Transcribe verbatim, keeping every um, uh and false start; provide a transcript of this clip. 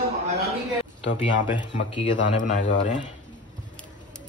तो अभी यहाँ पे मक्की के दाने बनाए जा रहे हैं।